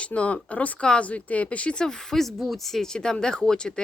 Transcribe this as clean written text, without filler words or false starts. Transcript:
Розказуйте, пишіться в Фейсбуці чи там де хочете.